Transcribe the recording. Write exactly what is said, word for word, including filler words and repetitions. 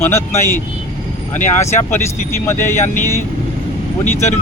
म्हणत नाही. आणि अशा परिस्थितीमध्ये यांनी कोणी जर.